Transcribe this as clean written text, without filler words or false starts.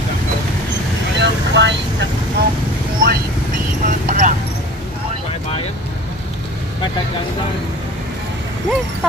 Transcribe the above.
យើងវាយទឹកមុខមួយ25000 បាយបាយបាច់តែយ៉ាងទៅ នេះ។